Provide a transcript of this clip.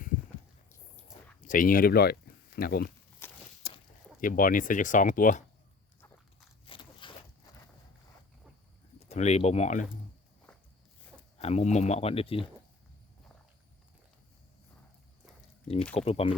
ใส่เหยื่อเรียบร้อยนะครับผม เดี๋ยวบอลนี้ใส่จากสองตัว ทำเลบ่เหมาะเลย หามุมเหมาะๆก่อน FC มีกบหรือเปล่าไม่รู้